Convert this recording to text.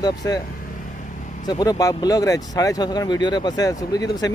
ᱫᱚ ᱥᱮ ᱯᱩᱨᱟᱹ ᱵᱞᱚᱜ ᱨᱮ 650 ᱜᱟᱱ ᱵᱷᱤᱰᱤᱭᱳ ᱨᱮ ᱯᱟᱥᱮ ᱥᱩᱠᱨᱤ ᱡᱤᱞ ᱫᱚ ᱯᱟᱥᱮ।